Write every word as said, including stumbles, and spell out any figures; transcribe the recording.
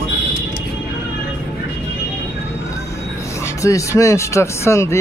तो इसमें इंस्ट्रक्शन दिए।